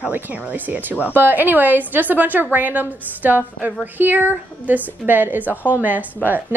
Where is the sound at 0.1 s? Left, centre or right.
Right.